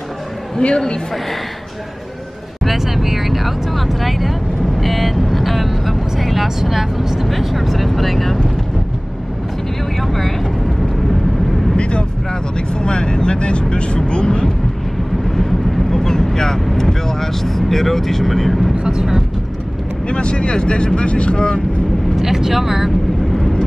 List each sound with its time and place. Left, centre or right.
0.6 s speech: left
2.8 s speech: centre
4.7 s vehicle: centre
6.6 s speech: centre
9.9 s vehicle: centre
11.7 s vehicle: left
12.5 s speech: left
15.9 s speech: centre
20.1 s speech: left
22.2 s speech: centre